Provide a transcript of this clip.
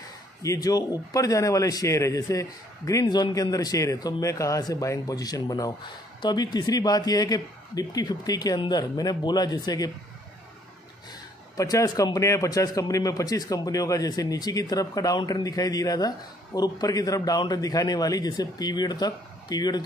ये जो ऊपर जाने वाले शेयर है, जैसे ग्रीन जोन के अंदर शेयर है, तो मैं कहाँ से बाइंग पोजीशन बनाऊँ। तो अभी तीसरी बात यह है कि निफ्टी 50 के अंदर मैंने बोला जैसे कि 50 कंपनियां, 50 कंपनी में 25 कंपनियों का जैसे नीचे की तरफ का डाउन ट्रेंड दिखाई दे रहा था और ऊपर की तरफ डाउन ट्रेंड दिखाने वाली जैसे पीरियड तक, पीरियड।